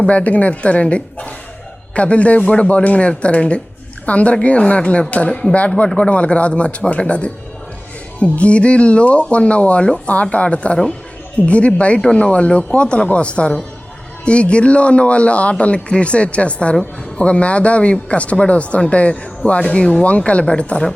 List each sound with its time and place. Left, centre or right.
0.0 s speech: left
8.2 s speech: left